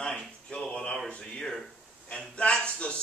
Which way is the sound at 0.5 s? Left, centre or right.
Centre.